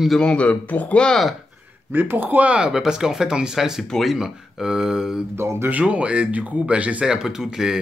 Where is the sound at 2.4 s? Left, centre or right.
Right.